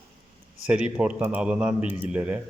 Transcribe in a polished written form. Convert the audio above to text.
Seri porttan alınan bilgileri.